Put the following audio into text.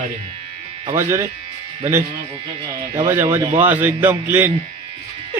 આ બાજુ નહીં બને, આ બાજુ, આ બાજુ, બસ એકદમ ક્લીન.